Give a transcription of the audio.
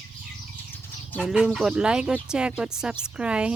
อย่าลืมกดไลค์ กดแชร์ กด Subscribe.